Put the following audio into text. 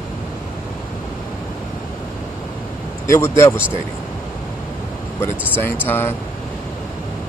It was devastating. But at the same time,